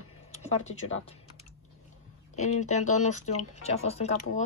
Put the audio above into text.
Foarte ciudat. E Nintendo, nu știu ce a fost în capul.